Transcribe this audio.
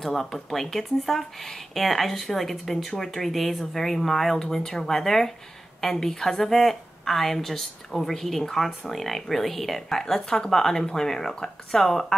Up with blankets and stuff, and I just feel like it's been 2 or 3 days of very mild winter weather, and because of it, I am just overheating constantly, and I really hate it. All right, let's talk about unemployment real quick. So